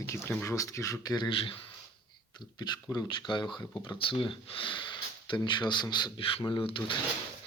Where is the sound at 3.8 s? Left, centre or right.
Left.